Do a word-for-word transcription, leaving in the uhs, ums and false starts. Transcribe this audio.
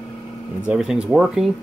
Means everything's working.